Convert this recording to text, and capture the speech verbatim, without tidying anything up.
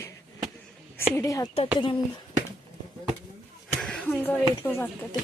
ಸಿಡಿ ಹತ್ತತ್ತಿ ನಿಮ್ದು, ಹಂಗೆ weight loose ಆಗ್ತೈತಿ.